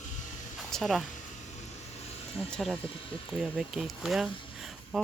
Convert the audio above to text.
철화, 청철화도 있고요. 몇 개 있고요.